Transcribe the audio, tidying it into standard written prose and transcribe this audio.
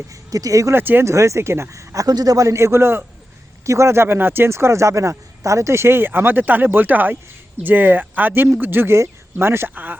কিন্তু এইগুলো চেঞ্জ হয়েছে কিনা। এখন যদি বলেন এগুলো কি করা যাবে না, চেঞ্জ করা যাবে না, তাহলে তো সেই আমাদের তাহলে বলতে হয় যে আদিম যুগে মানুষ।